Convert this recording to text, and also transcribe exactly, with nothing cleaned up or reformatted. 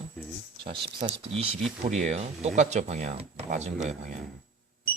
예. 자, 십사, 십, 이십이 폴이에요. 똑같죠, 방향. 맞은 거예요, 방향.